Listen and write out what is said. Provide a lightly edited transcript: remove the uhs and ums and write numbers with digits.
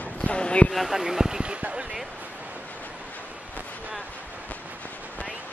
So, ngayon lang kami magkikita ulit. Na. Bye.